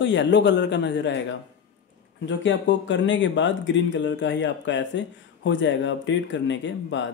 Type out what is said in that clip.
Yellow colour का नज़र आएगा, जो कि आपको करने के बाद ग्रीन कलर का ही आपका ऐसे हो जाएगा अपडेट करने के बाद।